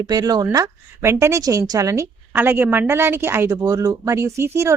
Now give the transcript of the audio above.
రిపేర్లో ఉన్న వెంటనే చేయించాలని, అలాగే మండలానికి 5 బోర్లు మరియు సీసీ.